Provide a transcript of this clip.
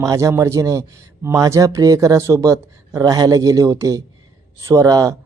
माझ्या मर्जीने माझ्या प्रियकरासोबत राहायला गेले होते. स्वरा.